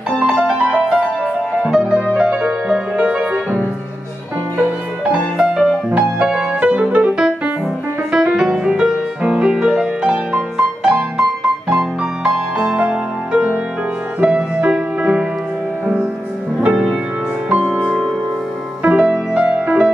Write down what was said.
(no speech)